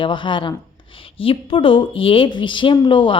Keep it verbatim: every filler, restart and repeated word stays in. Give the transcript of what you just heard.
వ్యవహారం. ఇప్పుడు ఏ విషయంలో.